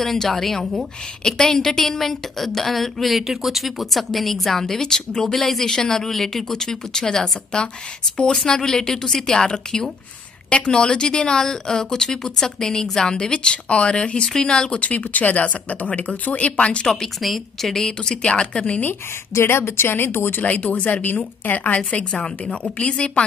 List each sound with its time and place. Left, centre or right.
0.0 s a woman's voice: centre
5.3 s a woman's voice: centre
10.5 s speech: left
14.7 s speech: left
16.8 s a woman's voice: centre
17.2 s a woman's voice: centre
17.8 s speech: left
20.4 s speech: left
20.9 s a woman's voice: left
21.7 s speech: left